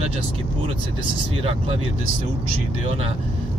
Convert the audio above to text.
Građanske porodice gdje se svira klavir, gdje se uči, gdje ona